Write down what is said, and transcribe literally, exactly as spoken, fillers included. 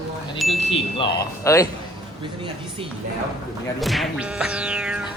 อันนี้คือขิงเหรอ เอ้ย วิธีงานที่สี่แล้วหรือมีงานที่ห้าอีก